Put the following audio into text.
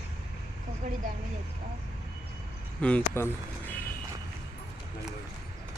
ఒకటి దాని మీద ఎక్కుతా. పని.